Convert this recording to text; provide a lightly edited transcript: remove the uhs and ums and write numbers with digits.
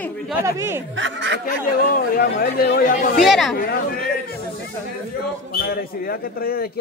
Yo lo vi. Es que él llegó, digamos, él llegó ya con la agresividad que traía de aquí.